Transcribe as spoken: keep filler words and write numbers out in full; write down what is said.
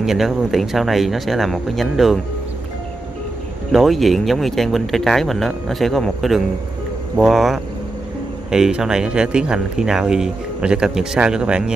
Dành cho các phương tiện sau này nó sẽ là một cái nhánh đường đối diện giống như trang bên tay trái mình đó, nó sẽ có một cái đường bo. Thì sau này nó sẽ tiến hành khi nào thì mình sẽ cập nhật sau cho các bạn nha.